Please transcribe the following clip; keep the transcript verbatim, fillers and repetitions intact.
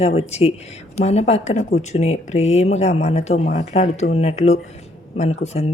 వచ్చి మన పక్కన కూర్చుని ప్రేమగా మనతో మాట్లాడుతూ ఉన్నట్లు మనకు సందేశం.